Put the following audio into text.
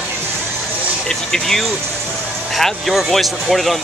If you have your voice recorded on